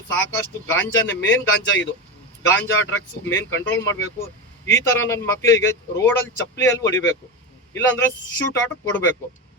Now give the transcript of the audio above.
ಸಾಕಷ್ಟು ಗಾಂಜಾನೆ ಮೇನ್ ಗಾಂಜಾ ಇದು. ಗಾಂಜಾ, drugs main control ಮಾಡಬೇಕು. ಈ ತರ ನನ್ನ ಮಕ್ಕಳಿಗೆ ರೋಡಲ್ಲಿ ಚಪ್ಪಲಿಯಲ್ಲಿ ಹೊಡಿಬೇಕು, ಇಲ್ಲಾಂದ್ರೆ ಶೂಟ್ ಔಟ್ ಕೊಡಬೇಕು.